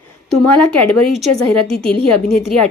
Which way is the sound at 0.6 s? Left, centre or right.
Centre.